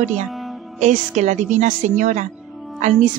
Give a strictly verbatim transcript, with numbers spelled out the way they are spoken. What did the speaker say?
Es que la Divina Señora, al mismo